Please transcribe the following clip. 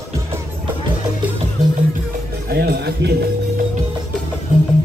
Ayo, Agil.